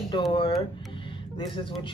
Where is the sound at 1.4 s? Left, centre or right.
Centre.